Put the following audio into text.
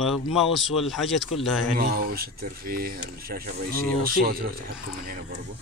الماوس والحاجات كلها يعني. الماوس، الترفيه، الشاشة الرئيسية، الصوت له تحكم من هنا برضو.